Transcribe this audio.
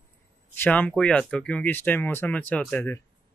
शाम को ही आता हूँ क्योंकि इस टाइम मौसम अच्छा होता है इधर।